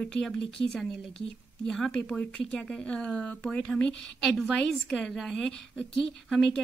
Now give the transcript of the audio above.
Poetry अब लिखी जाने लगी। यहाँ पे पोइट्री क्या कर, पोएट हमें एडवाइज कर रहा है कि हमें क्या।